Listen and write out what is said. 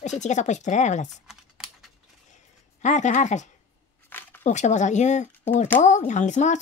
O'sha ichiga solib qo'yishibdi-da, xullas. Har kuni har xil. O'qishga bozor. Iye, o'rtoq, yangi smart.